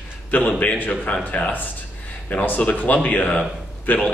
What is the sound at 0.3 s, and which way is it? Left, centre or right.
Speech, left.